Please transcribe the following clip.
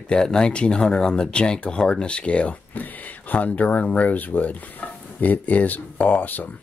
That 1900 on the Janka hardness scale. Honduran rosewood. It is awesome.